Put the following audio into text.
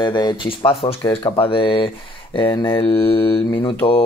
De chispazos, que es capaz de en el minuto